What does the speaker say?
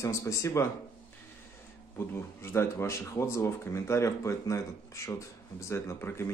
Всем спасибо. Буду ждать ваших отзывов, комментариев на этот счет. Обязательно прокомментируйте.